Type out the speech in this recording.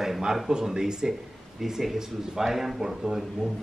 De Marcos, donde dice Jesús, vayan por todo el mundo.